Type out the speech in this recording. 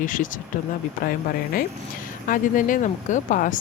പരീക്ഷിച്ചിട്ടൊന്ന് അഭിപ്രായം പറയണേ. ആദ്യം തന്നെ നമുക്ക്.